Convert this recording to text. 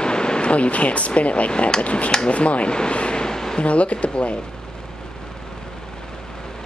Oh, you can't spin it like that like you can with mine. Now look at the blade.